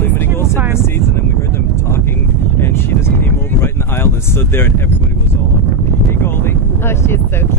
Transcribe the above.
But he goes sit in the seats, and then we heard them talking, and she just came over right in the aisle and stood there, and everybody was all over her. Hey, Goldie. Oh, she's so cute.